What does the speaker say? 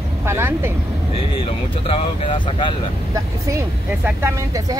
Para adelante. Sí, y lo mucho trabajo que da sacarla. Sí, exactamente, ese es.